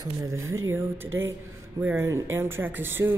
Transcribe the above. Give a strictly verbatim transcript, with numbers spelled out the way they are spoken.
To another video. Today we are in Amtrak Suisun.